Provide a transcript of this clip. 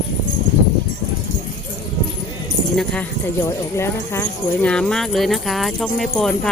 นี่นะคะทยอยออกแล้วนะคะ สวยงามมากเลยนะคะ ช่องแม่พรพา